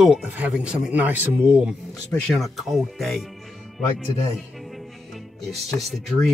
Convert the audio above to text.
Thought of having something nice and warm, especially on a cold day like today, it's just a dream.